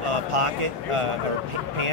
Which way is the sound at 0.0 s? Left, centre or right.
Right.